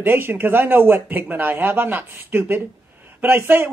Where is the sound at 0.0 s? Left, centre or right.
Right.